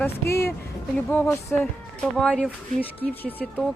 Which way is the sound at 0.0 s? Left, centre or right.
Left.